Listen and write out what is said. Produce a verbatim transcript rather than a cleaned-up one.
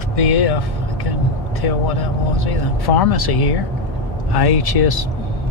B F. I couldn't tell what that was either. Pharmacy here. I H S.